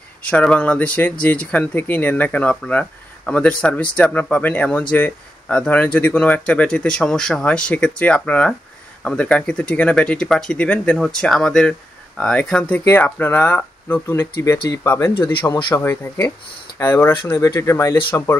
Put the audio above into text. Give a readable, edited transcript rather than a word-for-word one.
সারা বাংলাদেশে যে যেখান থেকেই নেন না কেন আপনারা আমাদের সার্ভিসটা আপনারা পাবেন এমন যে ধরেন যদি কোনো একটা ব্যাটারিতে সমস্যা হয় সেক্ষেত্রে আপনারা আমাদের কাঙ্ক্ষিত ঠিকানা ব্যাটারিটি পাঠিয়ে দিবেন। দেন হচ্ছে আমাদের এখান থেকে আপনারা নতুন একটি ব্যাটারি পাবেন যদি সমস্যা হয়ে থাকে। এবার আসুন এই ব্যাটারিটার মাইলেজ সম্পর্কে।